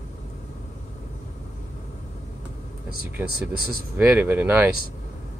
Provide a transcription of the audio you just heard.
As you can see, this is very, very nice.